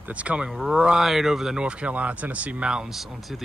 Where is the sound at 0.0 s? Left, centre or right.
Centre.